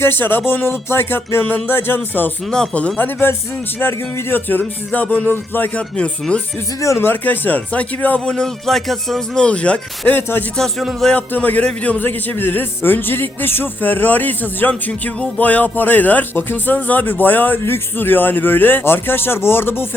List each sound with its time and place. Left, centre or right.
0.0 s a man's voice: left
2.5 s speech: centre
3.8 s a man's voice: left
6.0 s speech: centre
7.0 s speech: left; by 9.4 s centre
9.4 s speech: centre
10.1 s a man's voice: left